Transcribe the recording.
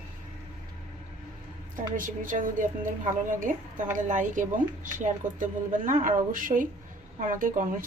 তার রেসিপিটা যদি আপনাদের ভালো লাগে তাহলে লাইক এবং শেয়ার করতে ভুলবেন না, আর অবশ্যই আমাকে কমেন্টস।